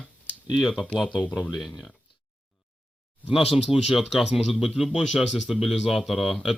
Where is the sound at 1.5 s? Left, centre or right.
Centre.